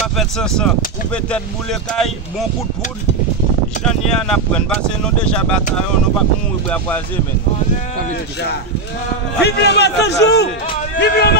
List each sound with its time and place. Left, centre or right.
0.2 s speech: centre
4.1 s speech: centre
9.4 s a man's voice: left